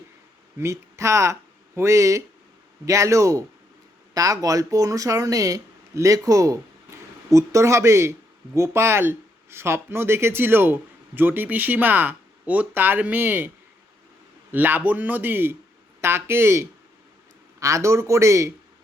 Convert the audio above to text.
মিথ্যা হয়ে গেল তা গল্প অনুসরণে লেখো। উত্তর হবে, গোপাল স্বপ্ন দেখেছিল জটি পিসিমা ও তার মেয়ে লাবণ্যদি তাকে আদর করে।